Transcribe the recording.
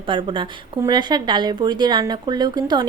পারবো না। কুমড়া শাক ডালের বড়ি দিয়ে রান্না করলেও কিন্তু অনেক।